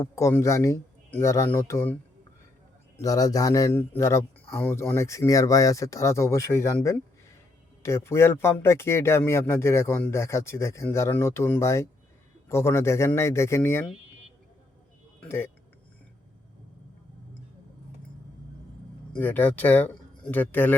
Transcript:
খুব কম জানি, যারা নতুন, যারা জানেন, যারা অনেক সিনিয়র ভাই আছে তারা তো অবশ্যই জানবেন। তো ফুয়েল পাম্পটা কি এটা আমি আপনাদের এখন দেখাচ্ছি। দেখেন, যারা নতুন ভাই কখনো দেখেন নাই, দেখে নিয়েন। তো যেটা হচ্ছে যে তেলের।